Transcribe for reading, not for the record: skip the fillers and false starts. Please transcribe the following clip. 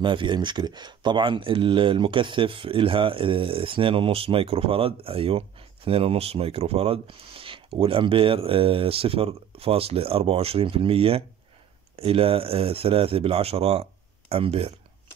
ما في اي مشكلة. طبعا المكثف لها 2.5 مايكرو فراد، أيوه 2.5 مايكرو فراد، والامبير 0.24% إلى 3 بالعشرة امبير.